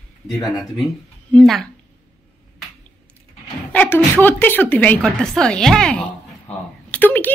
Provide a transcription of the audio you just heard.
দিবা না তুমি? না। তুমি সত্যি সত্যি ব্যয় করতেছো? তুমি কি?